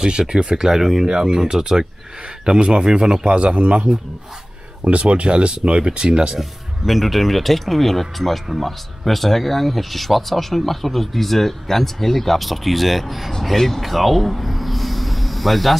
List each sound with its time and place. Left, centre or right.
0.3 s speech: centre
3.3 s a man's voice: right
6.9 s speech: centre